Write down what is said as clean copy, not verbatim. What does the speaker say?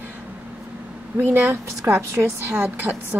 Rena Scrapstress had cut